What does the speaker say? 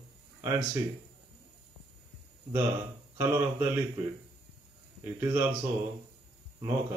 And see the color of the liquid. It is also no color.